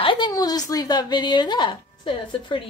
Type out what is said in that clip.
I think we'll just leave that video there. So that's a pretty